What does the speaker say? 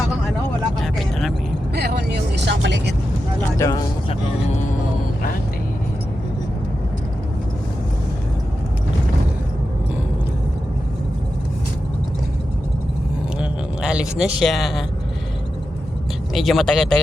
Kang ano, wala kang Lapit na kami. Meron yung isang maliit na Ito ang akong ate. Alis na siya. Medyo matagal-tagal.